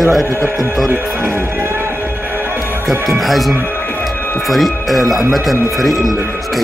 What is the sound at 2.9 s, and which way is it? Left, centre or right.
Speech, centre.